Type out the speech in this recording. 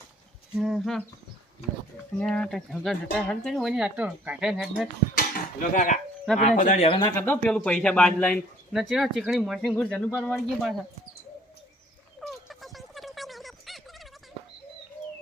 હા, અને આ તો જગા જતા હાલ કર્યું વળી આ તો કાઢે નેટ નેટ. લો કાકા. ના, પેલા આખો દાડી હવે ના કરતો, પેલું પૈસા બાજ લાઈન. ના, ચીના ચીકણી મશીન ગુર જનુ પર વાળી ગઈ પાછા.